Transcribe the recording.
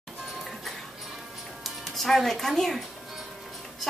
Good girl. Charlotte, come here.